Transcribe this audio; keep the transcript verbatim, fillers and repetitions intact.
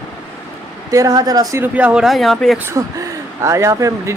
तेरह हज़ार अस्सी रुपया हो रहा है। यहाँ पे एक सौ यहाँ पे।